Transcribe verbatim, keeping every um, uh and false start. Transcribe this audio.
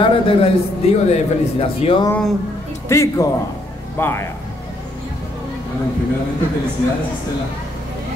De, digo, de felicitación. Tico, vaya. Bueno, primeramente felicidades, Estela.